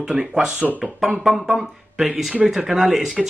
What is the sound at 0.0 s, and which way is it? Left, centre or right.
Speech, centre.